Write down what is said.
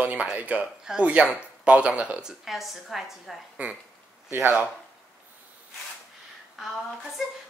你买了一个不一样包装的盒子，还有10块机会。嗯，厉害咯。哦，可是。